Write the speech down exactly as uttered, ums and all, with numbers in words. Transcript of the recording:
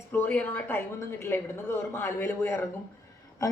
Explore ചെയ്യാനുള്ള ടൈമൊന്നും കിട്ടില്ല. ഇവിടുന്ന് കയറും, ആലുവയിൽ പോയി ഇറങ്ങും.